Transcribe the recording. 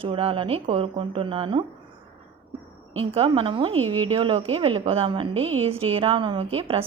చూడాలని కోరుకుంటున్నాను. ఇంకా మనము ఈ వీడియోలోకి వెళ్ళిపోదామండి. ఈ శ్రీరామనవమికి.